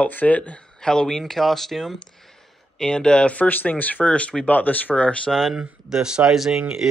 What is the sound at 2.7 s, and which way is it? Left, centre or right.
Speech, centre.